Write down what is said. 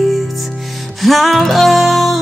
I'm